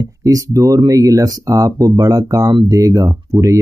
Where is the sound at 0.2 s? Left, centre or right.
Right.